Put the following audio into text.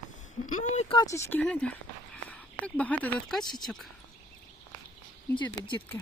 Ну і качечки, гляньте. Так багато тут качечок. Діти, дітки.